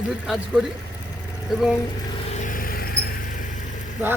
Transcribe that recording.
কাজ করি এবং।